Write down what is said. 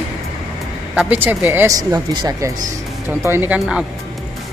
Tapi CBS nggak bisa guys. Contoh ini kan.